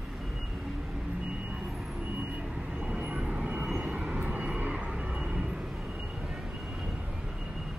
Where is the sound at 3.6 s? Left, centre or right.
Centre.